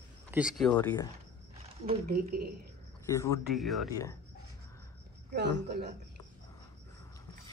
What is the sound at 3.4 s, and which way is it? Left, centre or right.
Speech, centre.